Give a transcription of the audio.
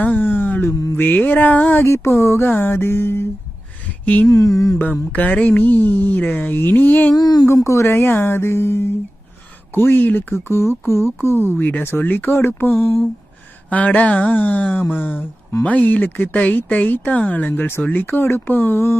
நாளும் வேறாகி போகாது. இன்பம் கரை மீற இனி எங்கும் குறையாது. குயிலுக்கு கூ கூ கூவிட சொல்லிக் கொடுப்போம். அடாமா மயிலுக்கு தை தை தாளங்கள் சொல்லிக் கொடுப்போம்.